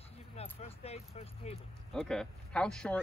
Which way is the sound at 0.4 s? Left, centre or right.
Centre.